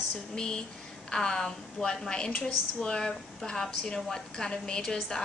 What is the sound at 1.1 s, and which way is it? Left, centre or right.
A woman's voice, centre.